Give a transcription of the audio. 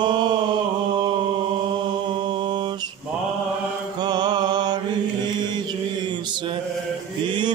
Μακαρίζησε.